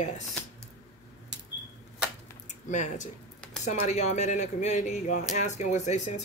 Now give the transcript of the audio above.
Yes. Magic. Somebody y'all met in the community, y'all asking what's they sent.